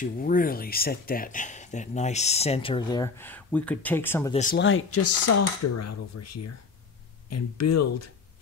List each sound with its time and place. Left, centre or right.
0.0 s speech: left; by 4.4 s centre
4.4 s speech: left